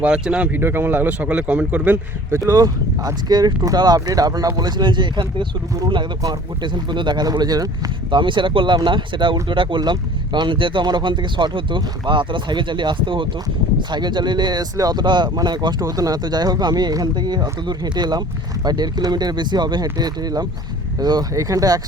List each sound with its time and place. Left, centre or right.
0.0 s speech: centre
0.6 s speech: right
2.5 s speech: right
6.6 s speech: right
8.1 s speech: right
13.9 s speech: right
15.8 s speech: right